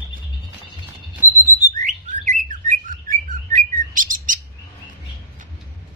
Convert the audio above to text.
(no speech)